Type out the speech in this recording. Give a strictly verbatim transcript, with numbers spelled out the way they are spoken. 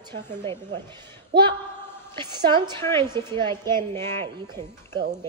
Talk in baby voice. Well, sometimes if you like get mad, you can go.